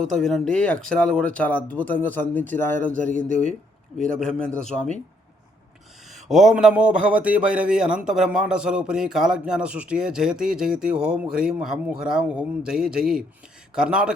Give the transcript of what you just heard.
వినండి. అక్షరాలు కూడా చాలా అద్భుతంగా సంధించి రాయడం జరిగింది వీరబ్రహ్మేంద్ర స్వామి. ఓం నమో భగవతి భైరవి అనంత బ్రహ్మాండ స్వరూపిణి కాలజ్ఞాన సృష్టియే జయతి జయతి ఓం హ్రీం హం హ్రాం హుం జై జై. కర్ణాటక.